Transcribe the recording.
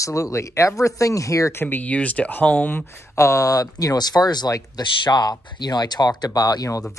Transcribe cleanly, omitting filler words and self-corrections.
Absolutely. Everything here can be used at home. You know, as far as like the shop, you know, I talked about, you know, the